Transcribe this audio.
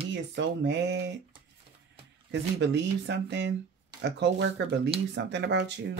He is so mad because he believes something. A coworker believes something about you.